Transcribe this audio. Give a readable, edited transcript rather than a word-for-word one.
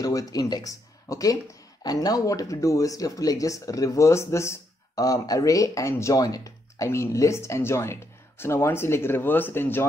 Zeroth index. Okay, and now what you have to do is you have to like just reverse this array and join it. I mean list and join it. So now once you like reverse it and join